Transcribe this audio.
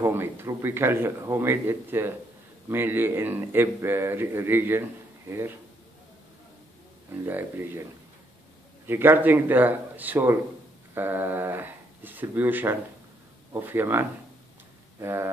Humid. Tropical humid, it mainly in Ibb region here, in the Ibb region. Regarding the soil distribution of Yemen,